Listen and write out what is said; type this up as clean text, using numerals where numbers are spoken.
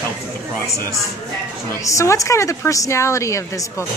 Helped with the process. So what's kind of the personality of this book?